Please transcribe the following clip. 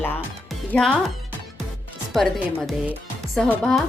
ह्या स्पर्धेमध्ये सहभाग.